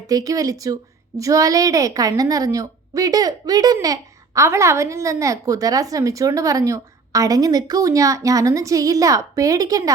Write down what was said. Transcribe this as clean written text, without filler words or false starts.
അടുത്തേക്ക് വലിച്ചു. ജ്വാലയുടെ കണ്ണു നിറഞ്ഞു. വിട്, വിടെന്നെ. അവൾ അവനിൽ നിന്ന് കുതറാൻ ശ്രമിച്ചുകൊണ്ട് പറഞ്ഞു. അടങ്ങി നിൽക്കൂ കുഞ്ഞാ, ഞാനൊന്നും ചെയ്യില്ല, പേടിക്കണ്ട.